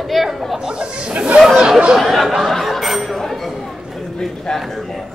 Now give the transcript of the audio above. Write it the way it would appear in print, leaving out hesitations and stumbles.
Hairball. Big cat hairball.